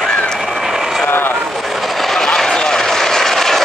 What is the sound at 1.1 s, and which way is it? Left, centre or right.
Vehicle, left.